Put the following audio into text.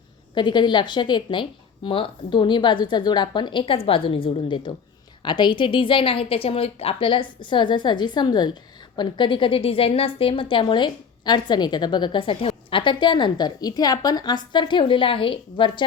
कधी कधी लक्षात येत नाही, मग दोन्ही बाजूचा जोड आपण एकाच बाजूने जोडून देतो. आता इथे डिझाईन आहे त्याच्यामुळे आपल्याला सहजासहजी समजेल, पण कधी कधी डिझाईन नसते, मग त्यामुळे अडचण येते. आता बघा कसा ठेव. आता त्यानंतर इथे आपण अस्तर ठेवलेलं आहे वरच्या.